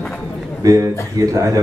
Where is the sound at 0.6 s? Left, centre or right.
Right.